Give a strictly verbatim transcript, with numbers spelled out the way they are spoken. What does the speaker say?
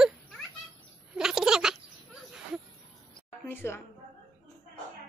শুনিছোঁ।